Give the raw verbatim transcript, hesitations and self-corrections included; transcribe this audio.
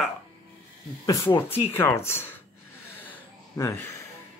Before tea cards. Now.